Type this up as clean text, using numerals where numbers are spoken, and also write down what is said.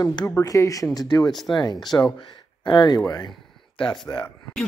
Goobrication to do its thing. So anyway, that's that. You can